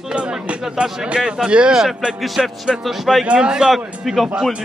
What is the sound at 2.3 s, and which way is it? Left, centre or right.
Speech, centre.